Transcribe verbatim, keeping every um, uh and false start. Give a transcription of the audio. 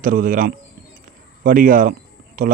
அறுபது கிராம். படிகாரம்.